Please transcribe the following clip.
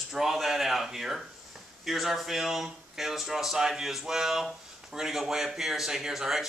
Draw that out here. Here's our film. Okay, let's draw a side view as well. We're going to go way up here and say here's our